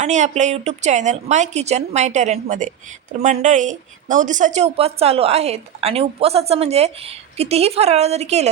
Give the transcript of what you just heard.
आणि आपल्या YouTube channel my kitchen my टॅलेंटमध्ये. तर मंडळी, 9 दिवसाचे उपवास चालू आहेत आणि उपवासाचं म्हणजे कितीही फराळ जरी केलं.